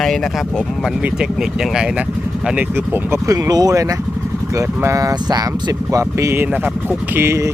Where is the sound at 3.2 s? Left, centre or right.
Right.